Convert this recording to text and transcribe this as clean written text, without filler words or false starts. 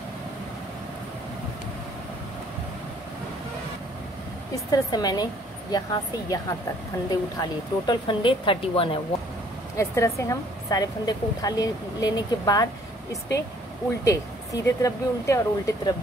इस तरह से मैंने यहाँ से यहाँ तक फंदे उठा लिए। टोटल फंदे 31 है। इस तरह से हम सारे फंदे को उठा लेने के बाद इस पे उल्टे, सीधे तरफ भी उल्टे और उल्टे तरफ।